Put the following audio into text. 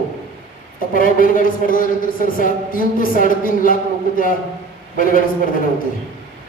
आता परवा बैलगाडी स्पर्धा झाल्यानंतर सरसा 3 ते 3.5 लाख लोक त्या बैलगाडी स्पर्धेला होते.